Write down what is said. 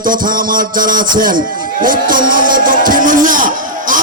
তথা আমার যারা আছেন উত্তর নল্লা দক্ষিণ নল্লা।